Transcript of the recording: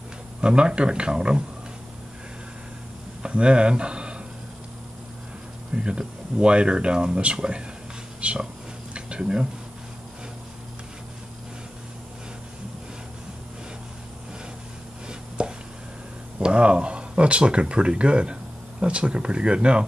I'm not going to count them. And then we get it wider down this way. So continue. Wow, that's looking pretty good. That's looking pretty good. Now,